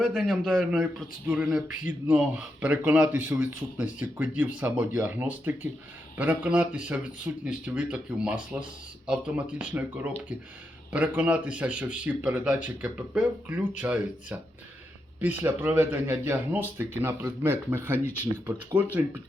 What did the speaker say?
Проведенням даної процедури необхідно переконатися у відсутності кодів самодіагностики, переконатися у відсутності витоків масла з автоматичної коробки, переконатися, що всі передачі КПП включаються. Після проведення діагностики на предмет механічних пошкоджень.